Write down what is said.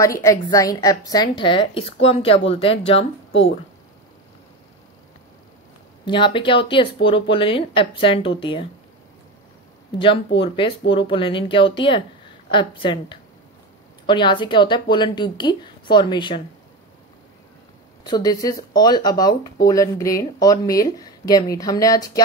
हमारी exine absent है, इसको हम क्या बोलते हैं? जर्म पोर। यहाँ पे क्या होती है? स्पोरोपोलेनिन एब्सेंट होती है। जर्म पोर पे स्पोरोपोलेनिन क्या होती है? एब्सेंट। और यहां से क्या होता है? पोलन ट्यूब की formation. So this is all about pollen grain और मेल गैमीट। हमने आज क्या